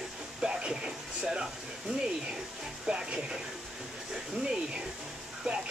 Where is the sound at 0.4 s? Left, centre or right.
Centre.